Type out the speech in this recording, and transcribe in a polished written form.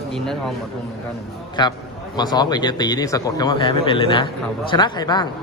ดินและทองหมดภูมิ191 ครับ มาซ้อมกับเฮียตีนี่สะกดคำว่าแพ้ไม่เป็นเลยนะ ครับ ชนะใครบ้าง